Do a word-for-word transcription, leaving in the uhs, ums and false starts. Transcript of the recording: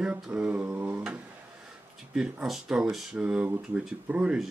Теперь осталось вот в эти прорези.